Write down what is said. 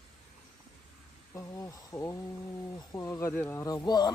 اوه اوه، غادي هربان.